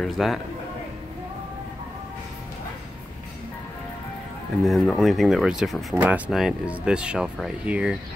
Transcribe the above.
There's that. And then the only thing that was different from last night is this shelf right here.